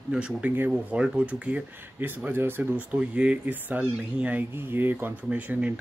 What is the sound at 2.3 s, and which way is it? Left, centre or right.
Speech, right.